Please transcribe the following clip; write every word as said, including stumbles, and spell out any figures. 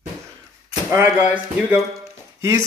All right, guys, here we go. Here's